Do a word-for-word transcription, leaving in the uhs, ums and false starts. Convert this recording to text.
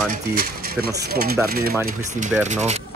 Guanti per non sfondarmi le mani quest'inverno.